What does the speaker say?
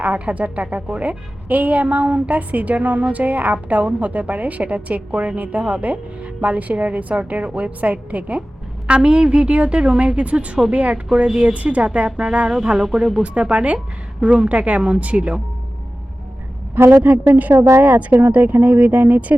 8,000 টাকা করে। এই অ্যামাউন্টটা সিজন অনুযায়ী আপ ডাউন হতে পারে, সেটা চেক করে নিতে হবে বালিশিরা রিসর্টের ওয়েবসাইট থেকে। আমি এই ভিডিওতে রুমের কিছু ছবি অ্যাড করে দিয়েছি যাতে আপনারা আরও ভালো করে বুঝতে পারেন রুমটা কেমন ছিল। ভালো থাকবেন সবাই। আজকের মতো এখানেই বিদায় নিচ্ছি।